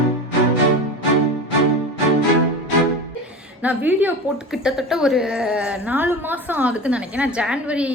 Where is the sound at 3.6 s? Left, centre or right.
Centre.